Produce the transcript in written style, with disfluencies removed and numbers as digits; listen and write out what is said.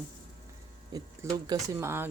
Itlog kasi maaga.